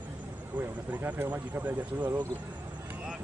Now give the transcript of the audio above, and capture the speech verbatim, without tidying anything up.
Wewe unapeleka wapi hayo maji kabla hajatolewa logo?